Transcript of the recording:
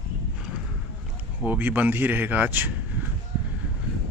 वो भी बंद ही रहेगा आज।